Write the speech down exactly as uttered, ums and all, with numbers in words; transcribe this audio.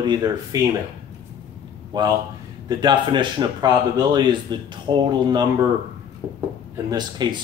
They're female. Well, the definition of probability is the total number, in this case.